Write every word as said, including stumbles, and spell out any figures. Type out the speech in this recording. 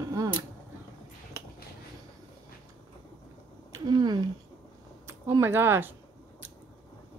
Mm. Mm. Oh my gosh.